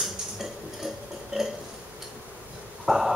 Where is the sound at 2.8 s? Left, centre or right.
Centre.